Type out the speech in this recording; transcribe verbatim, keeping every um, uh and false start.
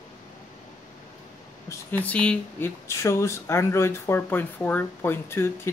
As you can see, it shows Android four point four point two.